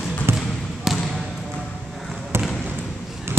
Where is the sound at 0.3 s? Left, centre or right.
Right.